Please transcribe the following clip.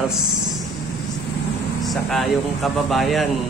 Saka yung kababayan.